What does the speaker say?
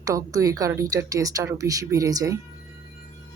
টক দইয়ের কারণে এটার টেস্ট আরও বেশি বেড়ে যায়।